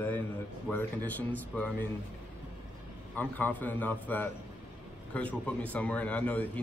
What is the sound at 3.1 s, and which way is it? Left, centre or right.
A man's voice, centre.